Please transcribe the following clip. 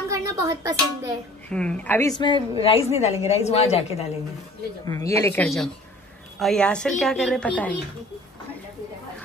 करना बहुत पसंद है। अभी इसमें राइस नहीं डालेंगे, राइस वहाँ जाके डालेंगे। ये लेकर जाओ। और यासिर क्या कर रहे पता है?